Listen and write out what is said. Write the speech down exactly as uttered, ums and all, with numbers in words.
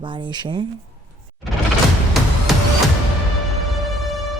ပါတယ်ရှင်။